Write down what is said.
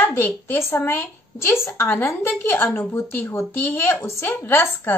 देखते समय जिस आनंद की अनुभूति होती है उसे रस कहते।